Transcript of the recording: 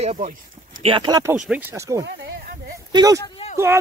Here, boys. Yeah, pull that post, Brinks. That's going. Here he goes. Go on.